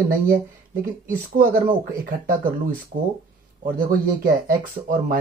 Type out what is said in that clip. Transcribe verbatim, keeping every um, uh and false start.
नहीं है, लेकिन इसको अगर मैं इकट्ठा कर लूँ इसको, और देखो ये क्या है, एक्स और माइनस।